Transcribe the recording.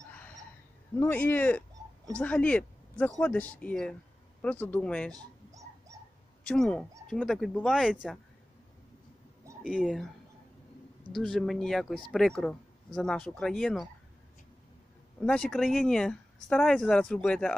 Ну і взагалі заходиш і просто думаєш, чому? Чому так відбувається? І дуже мені якось прикро за нашу країну. В нашій країні стараються зараз робити.